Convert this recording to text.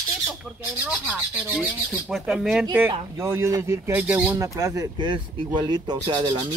Tipos, porque hay roja, pero y es supuestamente yo oí decir que hay de una clase que es igualita, o sea, de la misma.